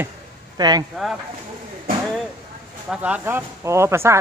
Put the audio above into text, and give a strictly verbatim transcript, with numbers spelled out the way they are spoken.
แตง ครับไปปราสาทครับ โอ้ปราสาท